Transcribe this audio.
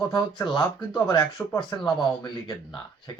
কথা হচ্ছে লাভ কিন্তু আবার 100% লাভ আওয়ামী লীগের না। সেখানে।